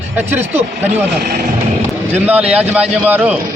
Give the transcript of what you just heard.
హెచ్చరిస్తూ ధన్యవాదాలు. జిందాల్ యాజమాన్యం వారు.